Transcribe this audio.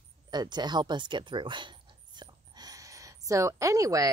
to help us get through. So anyway.